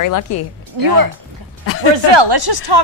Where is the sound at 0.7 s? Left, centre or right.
Right.